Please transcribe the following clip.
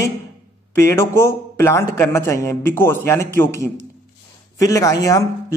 पेड़ों को प्लांट करना चाहिए, because यानी क्योंकि। फिर लगाएंगे हम।